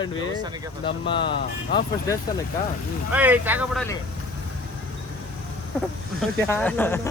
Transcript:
ನಮ್ಮ ಫಸ್ಟ್ ದೇವಸ್ಥಾನಕ್ಕ. ಜಾಗ ಬಿಡಲಿ.